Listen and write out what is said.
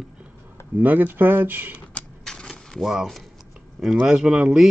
Nuggets patch. Wow. And last but not least,